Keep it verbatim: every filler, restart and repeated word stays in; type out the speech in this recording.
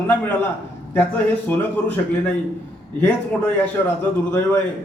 मिळाला त्याचं हे सोनं करू शकले नाही, हेच मोठं या शहराचं दुर्दैव आहे.